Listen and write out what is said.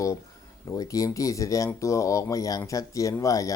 ป โดยทีมที่แสดงตัวออกมาอย่างชัดเจนว่า